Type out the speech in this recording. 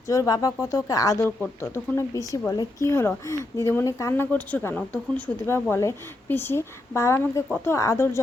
যে ওর বাবা কত ওকে আদর করতো। তখন পিসি বলে, কি হলো দিদিমণি, কান্না করছো কেন? তখন সুদীপা বলে, পিসি, বাবা আমাকে কত আদর।